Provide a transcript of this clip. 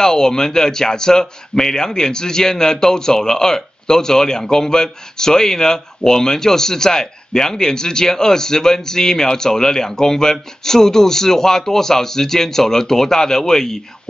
到我们的甲车每两点之间呢都走了2，都走了2公分，所以呢，我们就是在两点之间1/20秒走了2公分，速度是花多少时间走了多大的位移？